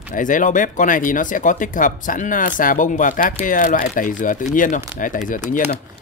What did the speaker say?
Đấy, giấy lau bếp con này thì nó sẽ có tích hợp sẵn xà bông và các cái loại tẩy rửa tự nhiên rồi. Đấy, tẩy rửa tự nhiên rồi.